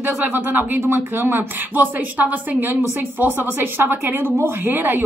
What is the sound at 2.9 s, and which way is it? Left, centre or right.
Speech, right.